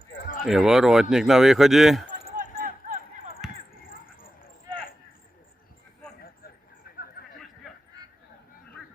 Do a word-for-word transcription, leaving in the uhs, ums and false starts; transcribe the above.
І воротник на виході.